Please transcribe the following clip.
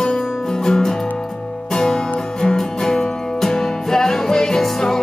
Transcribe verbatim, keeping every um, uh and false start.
That I waited so